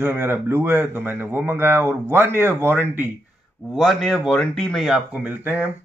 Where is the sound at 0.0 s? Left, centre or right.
Right.